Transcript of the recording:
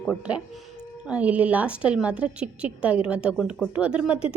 ಕೊಟ್ಟರೆ ಇಲ್ಲಿ ಲಾಸ್ಟಲ್ಲಿ ಮಾತ್ರ ಚಿಕ್ಕ ಚಿಕ್ಕದಾಗಿರುವಂಥ ಗುಂಡು ಕೊಟ್ಟು ಅದ್ರ ಮಧ್ಯದಲ್ಲಿ.